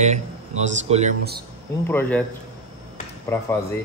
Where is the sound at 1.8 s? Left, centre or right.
Centre.